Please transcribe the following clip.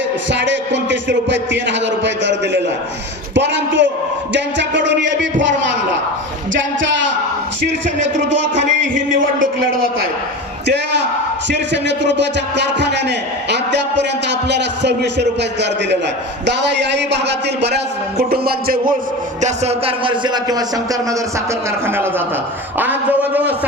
2950 रुपये, 3000 रुपये दर दिलेला आहे. परंतु ज्यांच्याकडून एबी फॉर्म आणला, ज्यांच्या शीर्ष नेतृत्वाखाली ही निवडणूक लढवत आहे, त्या शीर्ष नेतृत्वाच्या कारखान्याने अद्यापपर्यंत आपल्याला 2600 रुपये दर दिलेला आहे. दादा, याही भागातील बऱ्याच कुटुंबांचे ऊस त्या सहकार महर्षीला किंवा शंकरनगर साखर कारखान्याला जातात. आज जवळजवळ.